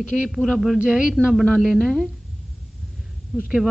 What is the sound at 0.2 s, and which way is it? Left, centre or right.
Speech, centre.